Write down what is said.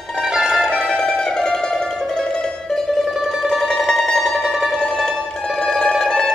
(no speech)